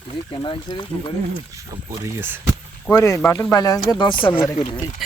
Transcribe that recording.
সব পড়ে গেছে। করে বাটন বাইলে আজকে 10টা মিনিট করে।